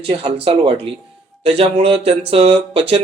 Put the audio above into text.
हालचाल वाढली, त्याच्यामुळं त्यांचं पचन.